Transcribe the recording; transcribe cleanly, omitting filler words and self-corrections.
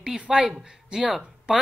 जी हाँ,